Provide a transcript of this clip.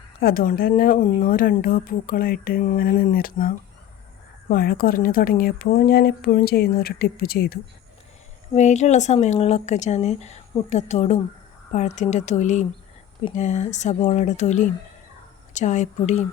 അതുകൊണ്ട് തന്നെ ഒന്നോ രണ്ടോ പൂക്കളായിട്ട് ഇങ്ങനെ നിന്നിരുന്ന. മഴ കുറഞ്ഞു തുടങ്ങിയപ്പോൾ ഞാൻ എപ്പോഴും ചെയ്യുന്ന ഒരു ടിപ്പ് ചെയ്തു. വെയിലുള്ള സമയങ്ങളിലൊക്കെ ഞാൻ മുട്ടത്തോടും പഴത്തിന്റെ തൊലിയും പിന്നെ സബോളയുടെ തൊലിയും ചായപ്പൊടിയും.